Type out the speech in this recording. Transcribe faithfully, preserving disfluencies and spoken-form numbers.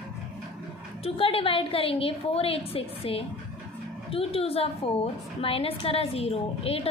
To का divide करेंगे four eight six से, टू टू ज़ा फोर, माइनस करा ज़ीरो, एट।